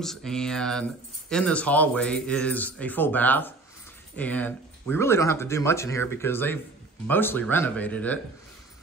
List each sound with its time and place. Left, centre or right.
0.0 s speech: centre